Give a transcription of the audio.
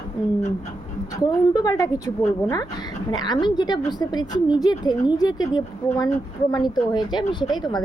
কোনো উল্টোপাল্টা কিছু বলবো না, মানে আমি যেটা বুঝতে পেরেছি নিজেকে দিয়ে প্রমাণিত হয়েছে, আমি সেটাই তোমাদের।